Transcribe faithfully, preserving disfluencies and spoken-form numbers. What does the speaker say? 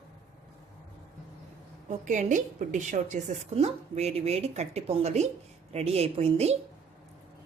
Okay అండి, ఇప్పుడు dish out చేసేసుకుందాం. వేడి వేడి కట్టి పొంగలి రెడీ అయిపోయింది.